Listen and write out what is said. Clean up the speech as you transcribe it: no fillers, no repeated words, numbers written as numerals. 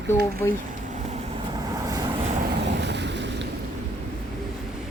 Садовий.